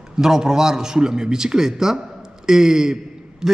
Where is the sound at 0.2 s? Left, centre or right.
Centre.